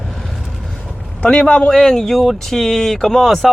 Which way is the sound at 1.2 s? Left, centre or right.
Centre.